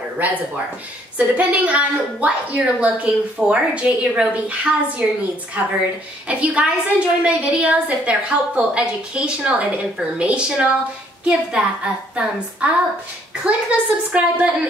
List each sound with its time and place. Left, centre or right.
0.2 s a woman's voice: centre
6.2 s a woman's voice: centre